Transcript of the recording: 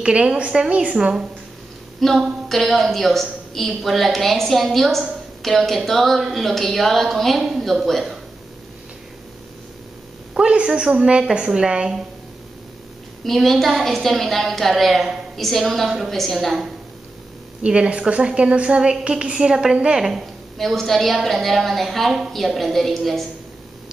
¿Cree en usted mismo? No, creo en Dios y por la creencia en Dios creo que todo lo que yo haga con Él lo puedo. ¿Cuáles son sus metas, Zulay? Mi meta es terminar mi carrera y ser una profesional. Y de las cosas que no sabe, ¿qué quisiera aprender? Me gustaría aprender a manejar y aprender inglés.